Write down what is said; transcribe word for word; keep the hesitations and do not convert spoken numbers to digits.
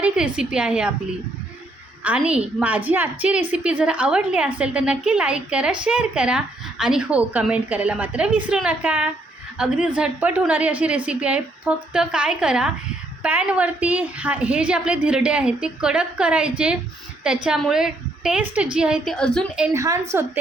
Recipe आहे आपली. आणि माझी आजची रेसिपी जर आवडली असेल तर नक्की लाईक करा, शेअर करा आणि हो, कमेंट करायला मात्र विसरू नका. अगदी झटपट होणारी अशी रेसिपी आहे. फक्त काय करा, पॅनवरती हा हे जे आपले धिरडे आहेत ते कडक करायचे, त्याच्यामुळे टेस्ट जी आहे ती अजून एन्हान्स होते.